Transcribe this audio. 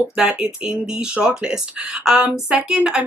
That it's in the shortlist. Second, I'm